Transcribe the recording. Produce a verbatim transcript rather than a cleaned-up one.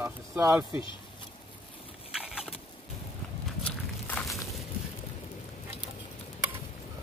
Saltfish.